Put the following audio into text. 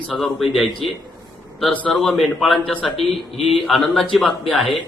हजार रुपये द्यायची. तर सर्व मेंढपाळांच्यासाठी ही आनंदाची बातमी आहे.